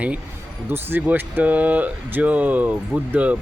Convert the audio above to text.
दुसरी गोष्ट, जो बुद्ध.